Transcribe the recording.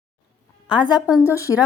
आज आपण जो शिरा